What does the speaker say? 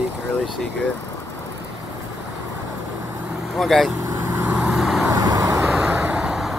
You can really see good. Come on, guys.